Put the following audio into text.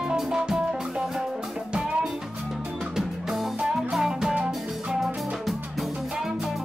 (no speech)